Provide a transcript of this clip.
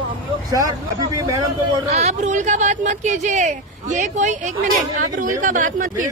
Sir, अभी भी madam को बोल रहा हूँ। आप रूल का बात मत कीजिए। ये कोई, एक मिनट, आप रूल का बात मत कीजिए।